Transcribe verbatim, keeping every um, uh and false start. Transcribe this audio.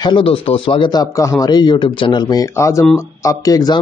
Hello दोस्तों, स्वागत है आपका हमारे यूट्यूब चैनल में। आज हम आपके एग्जाम।